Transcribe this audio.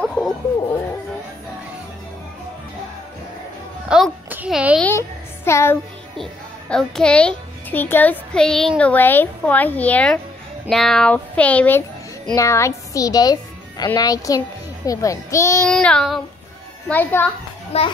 Okay, so, Tweeko's putting away for here. Now, favorite. Now I see this, and I can put ding dong. My dog, my.